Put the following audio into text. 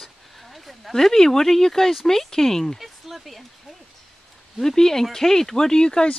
Libby, what are you guys making? It's Libby and Kate. Libby and Kate, what are you guys